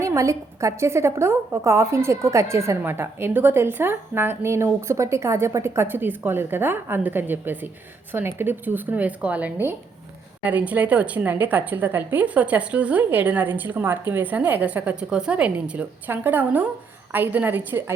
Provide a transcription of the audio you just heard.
మళ్ళీ కట్ చేసేటప్పుడు ఒక హాఫ్ ఇంచ్ ఎక్కువ కట్ చేశాను అనమాట. ఎందుకో తెలుసా, నేను ఉక్సు పట్టి కాజా పట్టి ఖర్చు తీసుకోలేదు కదా, అందుకని చెప్పేసి. So neck dip చూసుకుని వేసుకోవాలండి. 5.5 ఇంచులు అయితే వచ్చిందండి ఖర్చులతో కలిపి. So chest loose 7.5 ఇంచులకు marking వేసాను. ఎగస్ట్రా ఖర్చు కోసం 2 ఇంచులు. చంక డౌను 5.5 ఇంచు.